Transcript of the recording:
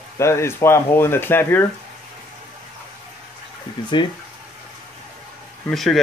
That is why I'm holding the clamp here. You can see. Let me show you guys.